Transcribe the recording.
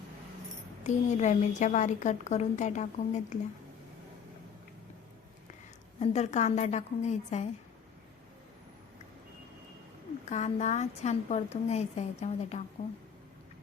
3 हिरव्या मिरच्या बारीक कट करून त्या टाकून घेतल्या. नंतर कांदा टाकून घ्यायचा आहे. कांदा छान परतून घ्यायचा आहे याच्यामध्ये टाकून.